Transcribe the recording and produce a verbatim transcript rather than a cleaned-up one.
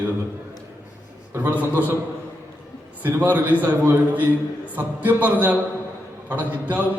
ചെയ്തത്. ഒരുപാട് സന്തോഷം. സിനിമ റിലീസായപ്പോൾ എനിക്ക് സത്യം പറഞ്ഞാൽ പടം ഹിറ്റാകുമോ?